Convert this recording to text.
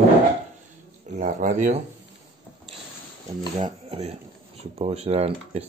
La radio. Mira, a ver, supongo que serán.